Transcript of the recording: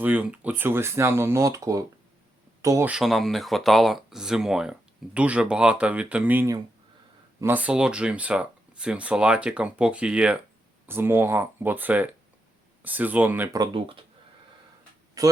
Свою оцю весняну нотку того, що нам не хватало зимою. Дуже багато вітамінів. Насолоджуємося цим салатиком, поки є змога, бо це сезонний продукт.